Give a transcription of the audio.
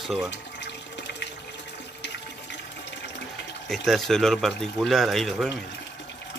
Soban. Está ese olor particular, ahí los ven, miren.